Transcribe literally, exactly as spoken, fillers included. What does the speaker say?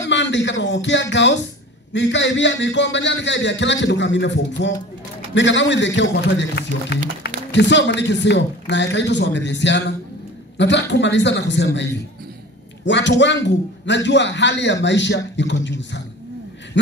Monday katokia girls nikaibia nikombania nikaibia kila kindu kamine form four nikana withike ukotwathia kisioki kisomo ni kisio na ekaito somethie ciana. Nataka kumaliza na kusema hivi, watu wangu, najua hali ya maisha iko juu sana.